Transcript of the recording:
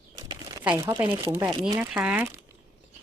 ใส่เข้าไปในถุงแบบนี้นะคะ